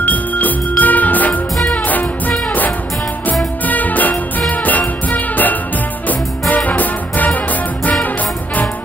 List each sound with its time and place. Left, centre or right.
0.0 s music: left